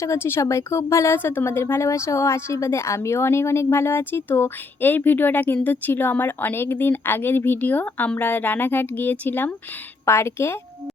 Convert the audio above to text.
আশা করছি সবাই খুব ভালো আছো। তোমাদের ভালোবাসা ও আশীর্বাদে আমিও অনেক অনেক ভালো আছি। তো এই ভিডিওটা কিন্তু ছিল আমার অনেক দিন আগের ভিডিও। আমরা রানাঘাট গিয়েছিলাম পার্কে।